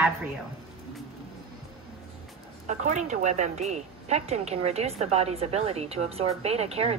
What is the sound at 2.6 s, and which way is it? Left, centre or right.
A woman's voice, right.